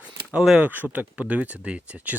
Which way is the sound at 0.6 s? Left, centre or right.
Right.